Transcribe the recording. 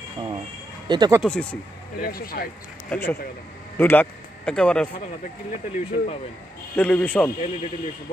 হ্যাঁ, এটা কত সিসি? 100, 2 লাখ একেবারে। সাথে সাথে কিনলে টেলিভিশন পাবেন। Television, LED television.